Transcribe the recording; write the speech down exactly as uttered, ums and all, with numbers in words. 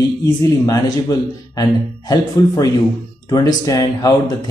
Easily manageable and helpful for you to understand how the